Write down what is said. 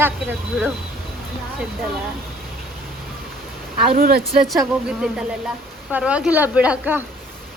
ಹಾಕಿರೋದು ಬಿಡು. ಶೆಡ್ಡಲ್ಲ ಆದ್ರೂ ರಚ್ ರಚ್ಚಾಗಿ ಹೋಗಿದ್ದೈತಲ್ಲೆಲ್ಲ. ಪರವಾಗಿಲ್ಲ ಬಿಡಕ್ಕ.